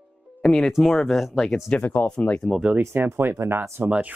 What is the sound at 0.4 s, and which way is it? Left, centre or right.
Speech, centre.